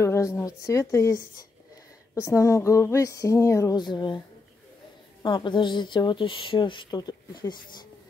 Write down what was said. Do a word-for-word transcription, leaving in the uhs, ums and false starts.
Разного цвета есть. В основном голубые, синие, розовые. А, подождите, вот еще что-то есть.